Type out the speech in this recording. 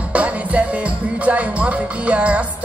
And he said, be preacher, he want to be a Rasta.